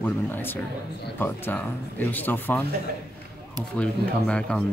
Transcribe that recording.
Would have been nicer, but it was still fun. Hopefully we can come back on